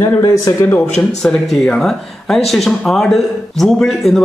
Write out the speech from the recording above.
ഞാനിവിടെ second option select ചെയ്യുകയാണ്. അതിനുശേഷം ആഡ് വൂബിൾ എന്ന്